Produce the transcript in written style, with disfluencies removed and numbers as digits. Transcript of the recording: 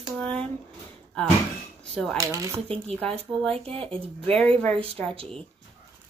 Slime. So I honestly think you guys will like it. It's very, very stretchy.